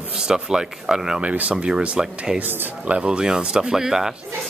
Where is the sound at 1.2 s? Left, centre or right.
Right.